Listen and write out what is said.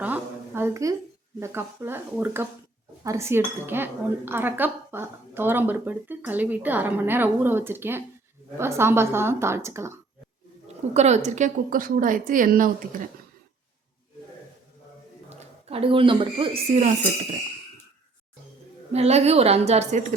அதுக்கு இந்த கப்பில் ஒரு கப் அரிசி எடுத்திருக்கேன். அரை கப் துவரம் பருப்பு எடுத்து கழுவிட்டு அரை மணி நேரம் ஊற வச்சுருக்கேன். இப்போ சாம்பார் சாதம் தாளிச்சிக்கலாம். குக்கரை வச்சுருக்கேன். குக்கர் சூடாயிடுச்சு. எண்ணெய் ஊற்றிக்கிறேன். கடுகு, உளுந்தம் பருப்பு, சீரகம் சேர்த்துக்கிறேன். மிளகு ஒரு 5-6 சேர்த்துக்கிறேன்.